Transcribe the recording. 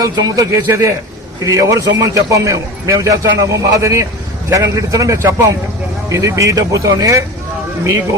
సొమ్ముతో చేసేదే ఇది. ఎవరు సొమ్మని చెప్పాం మేము. మేము చేస్తున్నాము మాదని జగన్ రెడ్డితో మేము చెప్పాము. ఇది మీ డబ్బుతోనే మీకు.